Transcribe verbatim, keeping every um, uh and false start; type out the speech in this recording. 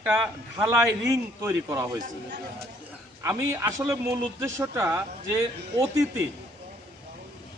একটা ঢালাই রিং তৈরি করা হয়েছে। আমি আসলে মূল উদ্দেশ্যটা যে অতীতে।